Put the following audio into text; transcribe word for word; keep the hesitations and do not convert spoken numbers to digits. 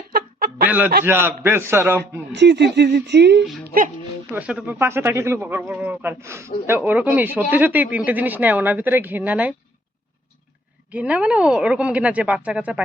বেলজ্জা, বেশরম। ছি ছি ছি ছি ছি, তোমার সাথে পাশে থাকলে খালি বকর বকর বকর করে। তো ওরকমই সত্যি সত্যি তিনটে জিনিস নেয়, ওনার ভিতরে ঘৃণা নাই। ঘৃণা মানে ওরকম ঘৃণা যে বাচ্চা কাচ্চা।